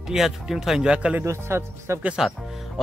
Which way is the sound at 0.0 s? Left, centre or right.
Centre.